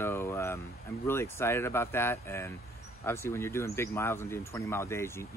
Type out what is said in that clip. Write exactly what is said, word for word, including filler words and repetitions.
So um, I'm really excited about that. And obviously when you're doing big miles and doing twenty mile days, you,